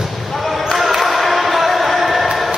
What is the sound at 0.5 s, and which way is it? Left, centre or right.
Basketball bounce, centre.